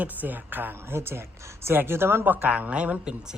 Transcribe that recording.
ดแสกข้าง เฮ็ดแสก แสกอยู่แต่มันบ่กลางไง มันเป็นแส